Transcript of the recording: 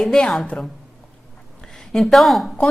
Dentro. Então,